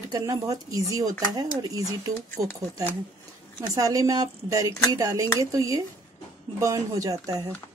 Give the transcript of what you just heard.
करना बहुत इजी होता है और easy to cook होता है। मसाले में आप डायरेक्टली डालेंगे तो ये बर्न हो जाता है।